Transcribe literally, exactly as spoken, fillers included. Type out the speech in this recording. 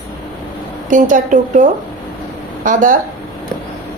তিন চার টুকরো আদার।